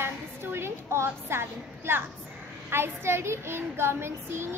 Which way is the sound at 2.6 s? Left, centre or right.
Right.